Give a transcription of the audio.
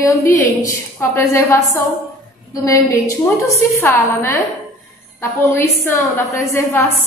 Ambiente, com a preservação do meio ambiente. Muito se fala, né? Da poluição, da preservação.